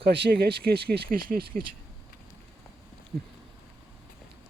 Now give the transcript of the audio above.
Karşıya geç, geç, geç, geç, geç, geç.